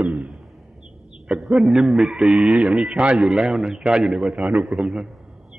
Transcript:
Equanimity อย่างนี้ใช้อยู่แล้วนะใช้อยู่ในภาษานุกรมนะ